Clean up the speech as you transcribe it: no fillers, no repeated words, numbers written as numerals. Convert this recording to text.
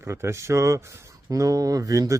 Про те, що, ну, він до